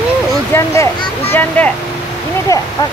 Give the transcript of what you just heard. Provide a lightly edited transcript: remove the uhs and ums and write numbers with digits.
Hujan dek, hujan dek. Ini dek.